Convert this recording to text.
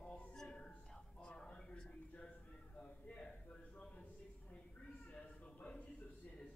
All sinners are under the judgment of death. But as Romans 6:23 says, the wages of sin is